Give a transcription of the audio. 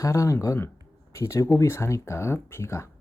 4라는 건 b제곱이 4니까 b가.